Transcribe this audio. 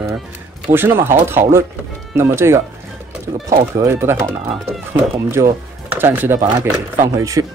不是那么好讨论。那么这个炮壳也不太好拿啊，我们就暂时的把它给放回去。